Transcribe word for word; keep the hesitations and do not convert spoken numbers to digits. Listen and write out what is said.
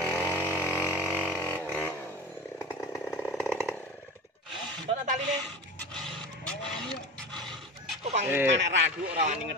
Tono taline. Tukang Eh. Manek ragu ora wani.